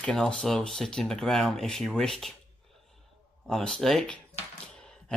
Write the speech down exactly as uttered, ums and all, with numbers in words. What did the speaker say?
You can also sit in the ground if you wished on a stake.